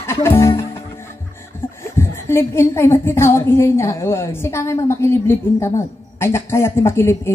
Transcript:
Live-in pay met ti tawag idiay niya. Ay, wen. Sika ngay makilib-live-in ka met. Ay, diak kayat ti makilib-in.